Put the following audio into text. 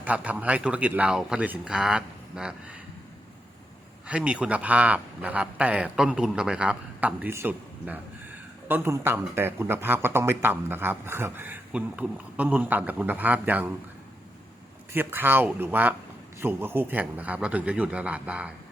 ทำให้ธุรกิจเราผลิตสินค้านะ ให้มีคุณภาพนะครับ แต่ต้นทุนทำไมครับ ต่ำที่สุดนะ ต้นทุนต่ำแต่คุณภาพก็ต้องไม่ต่ำนะครับ คุณต้นทุนต่ำแต่คุณภาพยัง เทียบเท่าหรือว่าสูงกว่าคู่แข่งนะครับ เราถึงจะอยู่ในตลาดได้